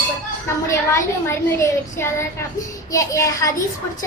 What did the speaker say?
நம்முடைய வாழ்வு மறுமையுடைய வெற்றியாக இருக்கலாம். ஹதீஸ் பிடிச்ச.